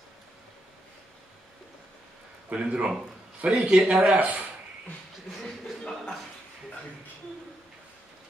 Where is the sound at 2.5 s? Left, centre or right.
Right.